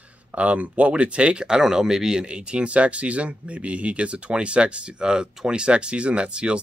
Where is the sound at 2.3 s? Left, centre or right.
Right.